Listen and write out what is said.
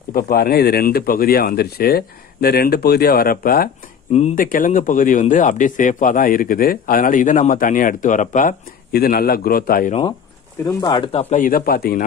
இப்போ பாருங்க, இது ரெண்டு பகுதியாக வந்துருச்சு. இந்த ரெண்டு பகுதியாக வரப்ப இந்த கிழங்கு பகுதி வந்து அப்படியே சேஃபாக தான் இருக்குது. அதனால இதை நம்ம தனியாக எடுத்து வரப்ப இது நல்லா க்ரோத் ஆயிரும். திரும்ப அடுத்தாப்புல இதை பார்த்தீங்கன்னா